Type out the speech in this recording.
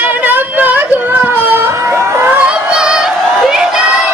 আম্মা গো, আম্মা, বিদায়।